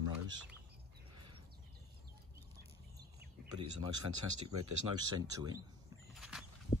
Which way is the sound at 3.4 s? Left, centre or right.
Right.